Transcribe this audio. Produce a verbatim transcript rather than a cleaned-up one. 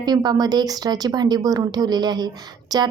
पिंपामध्ये एक्स्ट्राची भांडी भरून ठेवलेली आहे. चार.